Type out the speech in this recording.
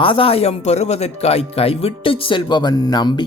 ஆதாயம் பெறுவதற்காய் கைவிட்டுச் செல்பவன்.